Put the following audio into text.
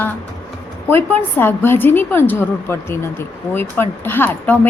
કોઈ પણ શાકભાજીની પણ જરૂર પડતી નથી. કોઈ પણ, હા.